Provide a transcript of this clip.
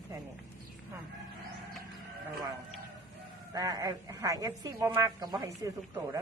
แค่นี้ ค่ะ ระวัง แต่หาเอฟซีบ่มักก็บ่ให้ซื้อทุกตัวนะ